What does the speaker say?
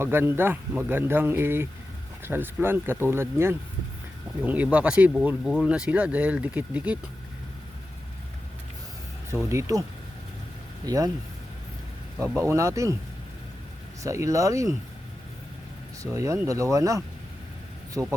Magandang i-transplant katulad niyan. Yung iba kasi buhol-buhol na sila dahil dikit-dikit. So dito, ayan, babaon natin sa ilalim. So ayan, dalawa na. So pag